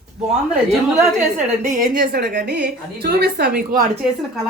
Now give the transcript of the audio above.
బాగుందిలే, జుల్లులా చేశాడండి. ఏం చేశాడు కానీ చూపిస్తా మీకు వాడు చేసిన కళ.